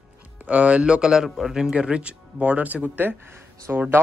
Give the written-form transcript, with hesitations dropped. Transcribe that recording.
Yellow colour ನಿಮಗೆ rich border ಸಿಗುತ್ತೆ. So.